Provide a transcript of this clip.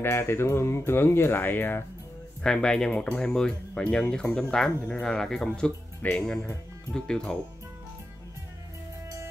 Ra thì tương ứng với lại 23 nhân 120 và nhân với 0.8 thì nó ra là cái công suất điện anh ha, công suất tiêu thụ.